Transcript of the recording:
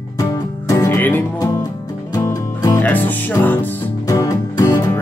anymore. As the shots.